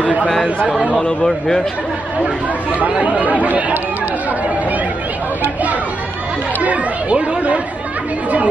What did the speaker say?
Fans coming all over here. Hold, hold, hold.